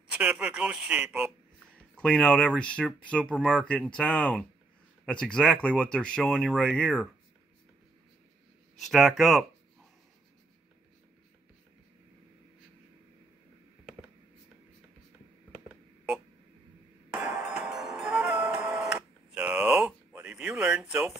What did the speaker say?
Typical sheeple. Clean out every supermarket in town. That's exactly what they're showing you right here. Stack up. So, what have you learned so far?